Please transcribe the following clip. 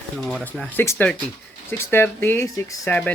Anong oras na? 6:30. 6:30, 6, 7,